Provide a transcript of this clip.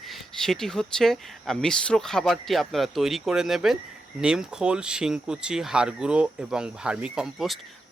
সেটি হচ্ছে মিশ্র খাবারটি আপনারা তৈরি করে নেবেন। নিমখোল, শিংকুচি, হাড়গুঁড়ো এবং ভার্মি কম্পোস্ট।